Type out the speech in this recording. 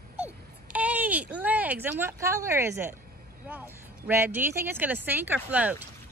Eight. 8 legs. And what color is it? Red. Red. Do you think it's going to sink or float?